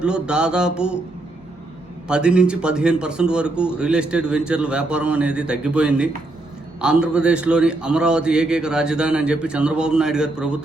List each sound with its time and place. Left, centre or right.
0.0 s a man's voice: centre
2.0 s a man's voice: centre